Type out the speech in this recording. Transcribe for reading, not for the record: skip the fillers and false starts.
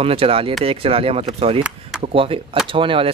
हमने चला लिए थे, एक चला लिया मतलब सॉरी, तो काफ़ी अच्छा होने वाला है।